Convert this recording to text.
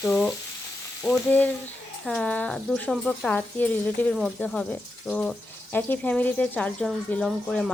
তো ওদের দূরসম্পর্ক আত্মীয় রিলেটিভের মধ্যে হবে। তো একই ফ্যামিলিতে চারজন বিলং করে।